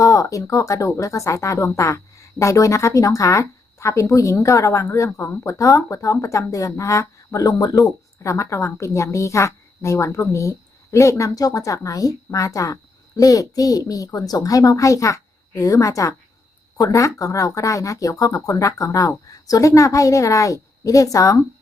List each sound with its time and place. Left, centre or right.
0.0 s a woman's voice: left
7.4 s speech: left
8.2 s a woman's voice: left